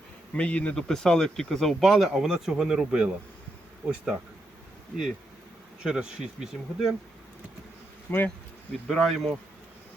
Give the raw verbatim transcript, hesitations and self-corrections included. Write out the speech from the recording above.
Ми її не дописали, як ти казав, бали, а вона цього не робила. Ось так. І через шість-вісім годин ми відбираємо.